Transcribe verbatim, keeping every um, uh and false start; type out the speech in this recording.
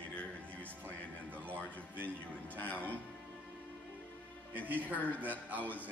And he was playing in the larger venue in town. And he heard that I was